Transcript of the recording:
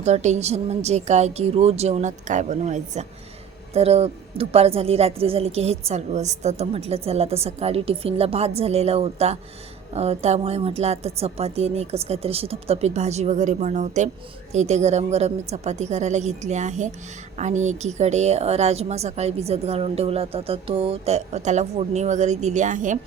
तर टेन्शन म्हणजे काय की रोज जेवणात काय बनवायचा. तर दुपार झाली, रात्री झाली की हेच चालू असतं. तर म्हटलं चला, तर सकाळी टिफिनला भात झालेला होता, त्यामुळे म्हटलं आता चपाती आणि एकच काहीतरी अशी थपथपीत भाजी वगैरे बनवते. ते इथे गरम गरम मी चपाती करायला घेतली आहे आणि एकीकडे राजमा सकाळी भिजत घालून ठेवला होता, तर तो त्याला फोडणी वगैरे दिली आहे.